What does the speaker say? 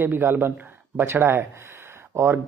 भी गालबन बछड़ा है। और।